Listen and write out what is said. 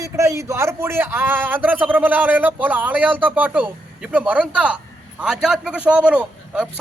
ఇక్కడ ఈ ద్వారపూడి ఆంధ్ర శబరిమల ఆలయంలో పలు ఆలయాలతో పాటు ఇప్పుడు మరింత ఆధ్యాత్మిక శోభను